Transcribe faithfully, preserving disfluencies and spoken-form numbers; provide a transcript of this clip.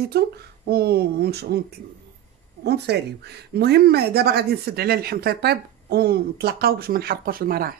الزيتون ونساليو. المهم دابا غادي نسد على اللحم تيطيب ونتلاقاو باش ما نحرقوش المراحل.